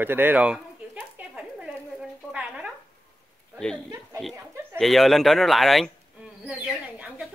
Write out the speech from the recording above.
Chứ đế đâu. Không chịu chết cái phỉnh mà lên bên cô bà nó đó. Vậy giờ lên trên nó lại rồi anh. Ừ, lên trên này ông.